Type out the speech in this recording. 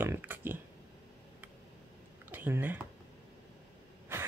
크기 돼 있네.